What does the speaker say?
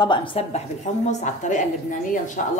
طبق مسبح بالحمص على الطريقة اللبنانية ان شاء الله.